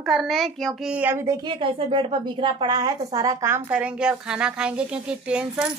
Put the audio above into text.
करने, क्योंकि अभी देखिए कैसे बेड पर बिखरा पड़ा है। तो सारा काम करेंगे और खाना खाएंगे, क्योंकि टेंशन।